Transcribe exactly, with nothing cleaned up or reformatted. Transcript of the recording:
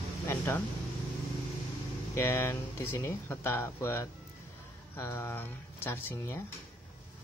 And down. Dan di sini letak buat um, chargingnya.